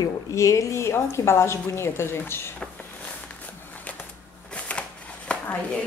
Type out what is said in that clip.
E ele, ó que embalagem bonita, gente. Aí ele